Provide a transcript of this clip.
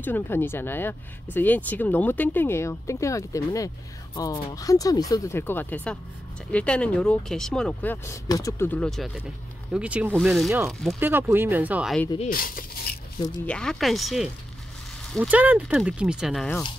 주는 편이잖아요. 그래서 얘 지금 너무 땡땡해요. 땡땡하기 때문에 한참 있어도 될 것 같아서, 자, 일단은 요렇게 심어 놓고요. 이쪽도 눌러줘야 되네. 여기 지금 보면은요, 목대가 보이면서 아이들이 여기 약간씩 옷자란 듯한 느낌 있잖아요.